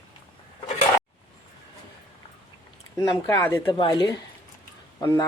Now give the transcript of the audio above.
നമുക്ക് ആദ്യത്തെ പാല് ഒന്നാം.